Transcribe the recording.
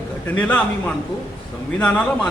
घटनेला आम्ही मानतो, संविधानाला.